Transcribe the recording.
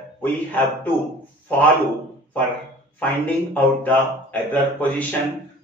We have to follow for finding out the error position.